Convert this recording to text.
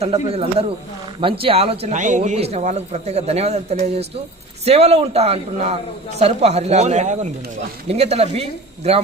తండ ప్రజలందరూ మంచి ఆలోచనతో ఓటేసిన వాళ్ళకు ప్రత్యేక ధన్యవాదాలు తెలియజేస్తూ సేవలో ఉంటా అంటున్న సరుప హరిలాల్ నాయక్, లింగతండ బి గ్రామ.